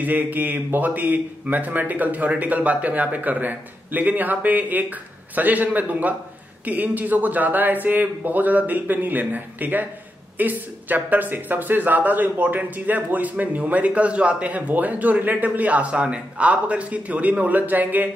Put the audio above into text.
कि बहुत ही mathematical theoretical बातें हम यहाँ पे कर रहे हैं, लेकिन यहाँ पे एक सजेशन मैं दूंगा कि इन चीजों को ज्यादा ऐसे बहुत ज्यादा दिल पे नहीं लेना है, ठीक है। इस चैप्टर से सबसे ज्यादा जो इंपॉर्टेंट चीज है वो इसमें न्यूमेरिकल्स जो आते हैं वो है, जो रिलेटिवली आसान है। आप अगर इसकी थ्योरी में उलझ जाएंगे।